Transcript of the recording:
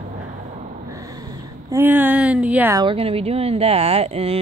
And yeah, we're going to be doing that.